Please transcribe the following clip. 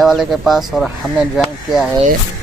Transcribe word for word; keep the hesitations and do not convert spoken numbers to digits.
वाले के पास और हमने ज्वाइन किया है।